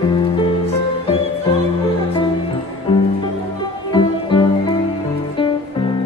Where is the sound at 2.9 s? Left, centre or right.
Centre.